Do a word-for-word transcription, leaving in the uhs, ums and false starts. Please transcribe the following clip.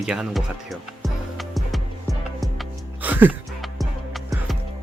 얘기하는 것 같아요.